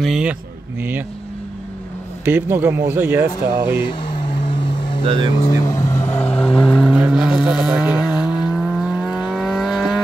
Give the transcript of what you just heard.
Nije, nije. Pipnuo ga možda jeste, ali... Daj da vidimo snimak. Ne mogu sad da prekidam.